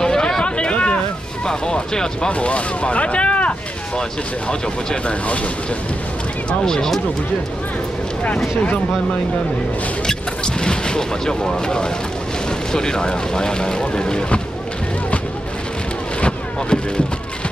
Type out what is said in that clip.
100块啊，最后100无啊，100。来这。哦，谢谢，好久不见了，好久不见。阿伟，好久不见。线上拍卖应该没有。做把叫我来，过来，做你来啊，来啊来啊，我袂卖啊，我袂卖啊。